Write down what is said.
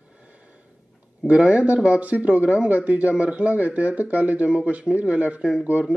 गराया दर वापसी प्रोग्राम का तीजा मरहला के तहत कल जम्मू कश्मीर के लेफ्टिनेंट गवर्नर।